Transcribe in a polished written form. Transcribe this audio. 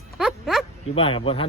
อยู่บ้านกับบ่ทัน